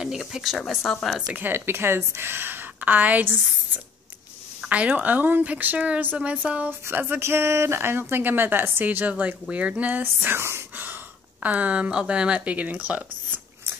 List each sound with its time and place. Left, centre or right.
0.0 s speech: centre
1.3 s speech: right
11.4 s speech: centre